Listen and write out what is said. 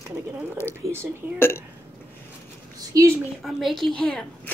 Gonna get another piece in here. Excuse me, I'm making ham.